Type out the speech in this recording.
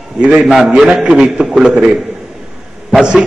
இதை நான் எனக்கு வைத்துக் கொள்ளுகிறேன். பசி.